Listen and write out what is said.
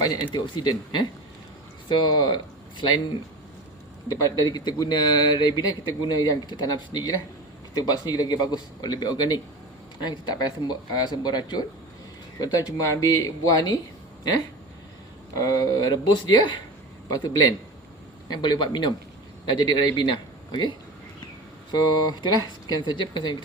Banyak antioksidan eh. So selain dari kita guna Ribena, kita guna yang kita tanam sendiri lah. Kita buat sendiri lagi bagus, lebih organik. Ha, kita tak payah sembur racun. Tuan-tuan cuma ambil buah ni, eh, rebus dia, lepas tu blend. Eh, boleh buat minum. Dah jadi Ribena. Okey. So itulah, sekian saja perkongsian kita.